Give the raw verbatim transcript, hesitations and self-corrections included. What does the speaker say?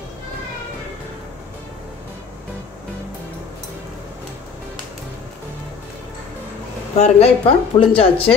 பாருங்கள், இப்போ புழிஞ்சாச்சு.